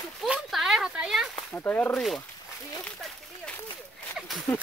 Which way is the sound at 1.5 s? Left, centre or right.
Left.